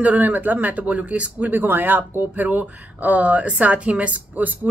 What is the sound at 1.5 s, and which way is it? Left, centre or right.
Speech, right.